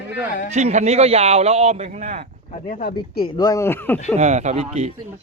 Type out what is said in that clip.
ชิ่งคันนี้ก็ยาวแล้วอ้อมไปข้างหน้า อันนี้ซาบิกิด้วยมึง เออซาบิกิ